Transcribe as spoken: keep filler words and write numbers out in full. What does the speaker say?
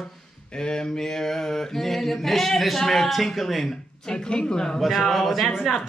אה, מיר, נישט, נישט מער טינקלען. Tinkling. No, What's the word? What's the word? that's not.